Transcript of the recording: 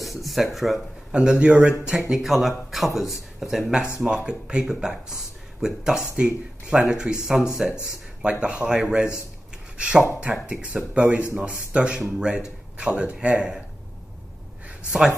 Etc., and the lurid Technicolor covers of their mass-market paperbacks with dusty planetary sunsets like the high-res shock tactics of Bowie's nasturtium red coloured hair. Sci.